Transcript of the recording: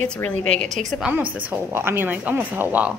It's really big. It takes up almost this whole wall. I mean, like almost the whole wall.